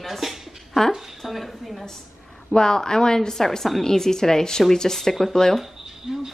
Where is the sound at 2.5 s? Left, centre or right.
Centre.